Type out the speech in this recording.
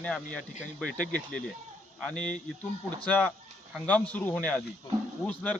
आम्ही या ठिकाणी बैठक घेतलेली आहे आणि इथून पुढचा हंगाम सुरू होण्याआधी ऊस दर.